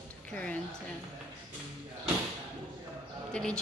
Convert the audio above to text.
Current. The